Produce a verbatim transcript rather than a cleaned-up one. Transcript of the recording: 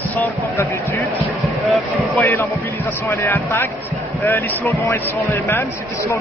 Sort comme d'habitude. Euh, comme vous voyez, la mobilisation, elle est intacte. Euh, les slogans, ils sont les mêmes. C'est des slogans.